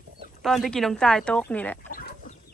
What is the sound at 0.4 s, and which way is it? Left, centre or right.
Speech, centre.